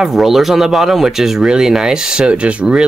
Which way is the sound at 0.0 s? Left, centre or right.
Centre.